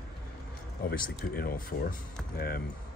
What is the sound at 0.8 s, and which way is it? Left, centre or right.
Speech, left.